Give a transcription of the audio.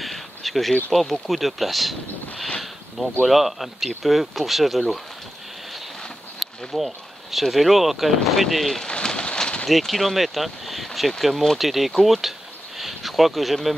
Parce que j'ai pas beaucoup de place. Donc voilà un petit peu pour ce vélo. Mais bon, ce vélo a quand même fait des kilomètres, hein. J'ai que monté des côtes. Je crois que j'ai même